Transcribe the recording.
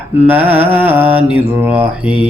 রহমানির রহিম।